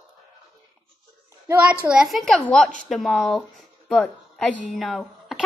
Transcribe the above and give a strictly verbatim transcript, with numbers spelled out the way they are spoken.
No, actually, I think I've watched them all, but as you know, I can't.